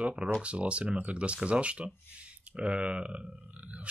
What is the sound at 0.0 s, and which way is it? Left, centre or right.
Speech, centre.